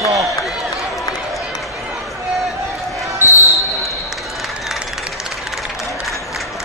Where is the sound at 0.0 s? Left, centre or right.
Right.